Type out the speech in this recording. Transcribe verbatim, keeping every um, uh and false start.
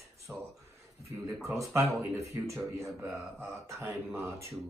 So if you live close by or in the future you have uh, uh, time uh, to.